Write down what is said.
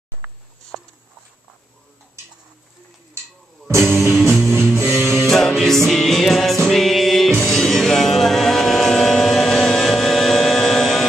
WCSB Cleveland.